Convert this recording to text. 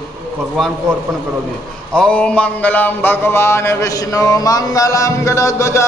भगवान को अर्पण करो जी। ओम मंगलम भगवान विष्णु मंगलम गरुड़ध्वज।